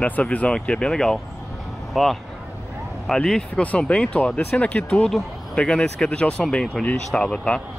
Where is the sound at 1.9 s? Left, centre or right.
Centre.